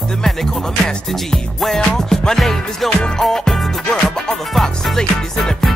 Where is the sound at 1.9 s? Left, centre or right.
Centre.